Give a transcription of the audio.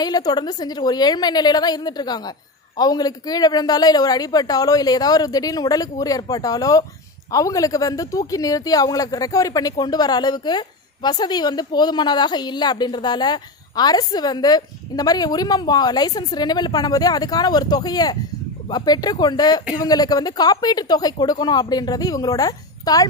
தொடர்ந்து செஞ்சுட்டு ஒரு ஏழ்மை நிலையில தான் இருந்துட்டு இருக்காங்க. அவங்களுக்கு கீழே விழுந்தாலோ இல்லை ஒரு அடிபட்டாலோ இல்லை ஏதாவது ஒரு திடீர்னு உடலுக்கு ஊர் ஏற்பட்டாலோ அவங்களுக்கு வந்து தூக்கி நிறுத்தி அவங்களுக்கு ரெக்கவரி பண்ணி கொண்டு வர அளவுக்கு வசதி வந்து போதுமானதாக இல்லை. அப்படின்றதால அரசு வந்து இந்த மாதிரி உரிமம் லைசன்ஸ் ரெனிவல் பண்ணும்போதே அதுக்கான ஒரு தொகையை பெற்றுக்கொண்டு இவங்களுக்கு வந்து காப்பீட்டு தொகை கொடுக்கணும் அப்படின்றது இவங்களோட தாழ்மை.